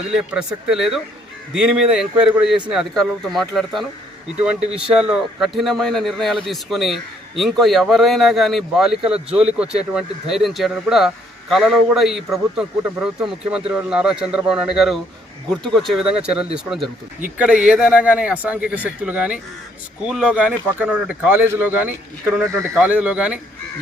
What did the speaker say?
వదిలే ప్రసక్తే లేదు. దీని మీద ఎంక్వైరీ కూడా చేసిన అధికారులతో మాట్లాడతాను. ఇటువంటి విషయాల్లో కఠినమైన నిర్ణయాలు తీసుకొని ఇంకో ఎవరైనా కానీ బాలికల జోలికి వచ్చేటువంటి ధైర్యం చేయడానికి కూడా కలలో కూడా ఈ ప్రభుత్వం, కూటమి ప్రభుత్వం, ముఖ్యమంత్రి వారు నారా చంద్రబాబు నాయుడు గారు గుర్తుకొచ్చే విధంగా చర్యలు తీసుకోవడం జరుగుతుంది. ఇక్కడ ఏదైనా కానీ అసాంఘిక శక్తులు కానీ స్కూల్లో కానీ పక్కన ఉన్నటువంటి కాలేజీలో కానీ ఇక్కడ ఉన్నటువంటి కాలేజీలో కానీ.